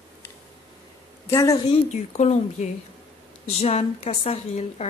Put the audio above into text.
Galerie du Colombier, Jeanne Casaril.